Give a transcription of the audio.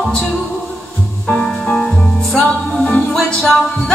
To, from which I'll